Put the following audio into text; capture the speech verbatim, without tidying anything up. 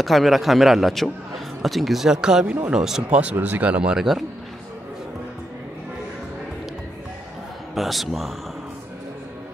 ካሜራ ካሜራ አላቸው። I think እዚህ አካባቢ ነው ነው It's impossible እዚህ ጋር ለማድረግ አይደል? በስማ።